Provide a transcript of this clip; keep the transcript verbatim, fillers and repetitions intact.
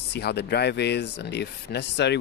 See how the drive is, and if necessary.